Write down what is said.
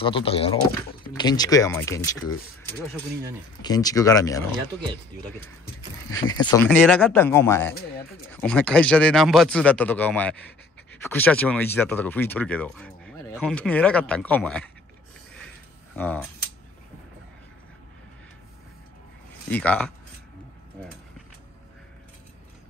が取ったんやろ。建築やお前、建築。俺は職人じゃねえ。建築絡みやろ。やっとけって言うだけだ。そんなに偉かったんかお前。お前会社でナンバー2だったとか、お前副社長の位置だったとか吹いとるけど、本当に偉かったんかお前。うん。いいか。うん。